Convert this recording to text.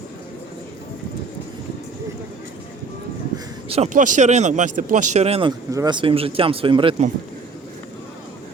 Що, площа ринок, бачите, площа ринок, живе своїм життям, своїм ритмом.